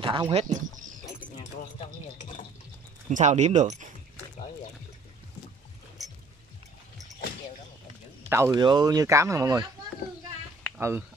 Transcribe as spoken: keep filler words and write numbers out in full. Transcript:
Thả không hết nữa. Làm sao điếm được. Trời ơi, như cám hả mọi người. Ừ.